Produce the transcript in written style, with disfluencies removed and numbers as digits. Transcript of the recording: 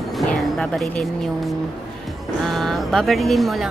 Yan, babarilin mo lang.